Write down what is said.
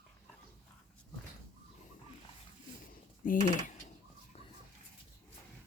นี่